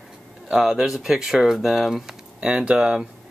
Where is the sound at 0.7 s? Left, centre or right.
Centre.